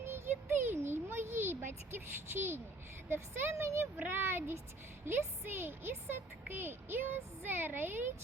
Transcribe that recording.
Єдиній моїй батьківщині, де все мені в радість, ліси, і садки, і озера, і річки.